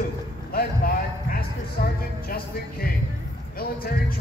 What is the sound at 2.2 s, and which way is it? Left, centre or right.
Music, left.